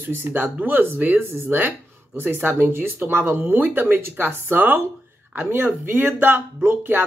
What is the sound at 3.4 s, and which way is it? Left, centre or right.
Speech, right.